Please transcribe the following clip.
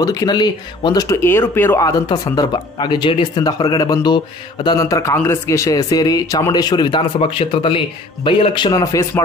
ಬದುಕಿನಲ್ಲಿ ಒಂದಷ್ಟು ಏರುಪೇರು ಆದಂಥ ಸಂದರ್ಭ. ಹಾಗೆ JDSನಿಂದ ಹೊರಗಡೆ ಬಂದು ಅದಾದ ನಂತರ ಕಾಂಗ್ರೆಸ್ಗೆ ಸೇರಿ ಚಾಮುಂಡೇಶ್ವರಿ ವಿಧಾನಸಭಾ ಕ್ಷೇತ್ರದಲ್ಲಿ ಬೈ ಎಲೆಕ್ಷನ್ ಅನ್ನು ಫೇಸ್.